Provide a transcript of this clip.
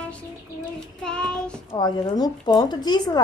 Com os pés. Olha, no ponto de